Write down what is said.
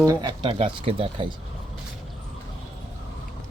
একটা গাছকে দেখাই।